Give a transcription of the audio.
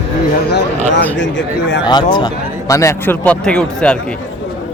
2000। আচ্ছা, মানে 100-র পর থেকে উঠছে আর কি।